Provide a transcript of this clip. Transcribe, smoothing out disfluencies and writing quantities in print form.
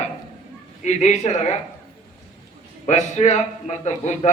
ಈ ದೇಶದಾಗ ಬಸವ ಮತ್ತು ಬುದ್ಧ.